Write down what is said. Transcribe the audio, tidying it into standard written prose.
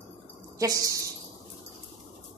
よし。